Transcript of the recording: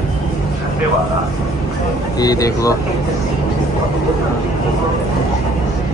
ये देख लो।